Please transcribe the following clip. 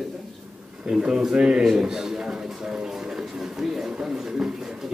Entonces.